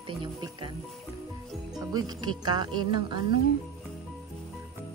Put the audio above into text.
Yung pecan. Agoy, kikain ng ano.